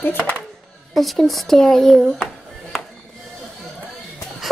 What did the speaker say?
I'm just gonna stare at you.